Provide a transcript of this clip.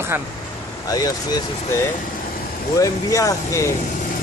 Adiós, cuídese usted, ¿eh? ¡Buen viaje!